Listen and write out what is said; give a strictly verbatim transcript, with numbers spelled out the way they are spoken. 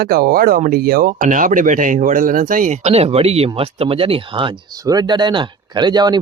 વાડવા માંડી ગયા હો. અને આપણે બેઠા અહીં વડલાના સાઈએ અને વળી ગઈ મસ્ત મજાની હાંજ. સુરજ દાદા એના ઘરે જવાની.